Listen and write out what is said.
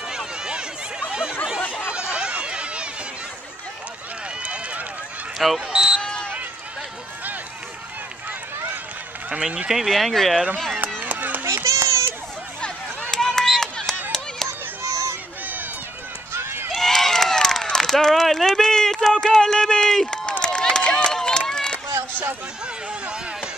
Oh. I mean, you can't be angry at him. It's all right, Libby. It's okay, Libby. Good job, Lauren. Well, Shelby.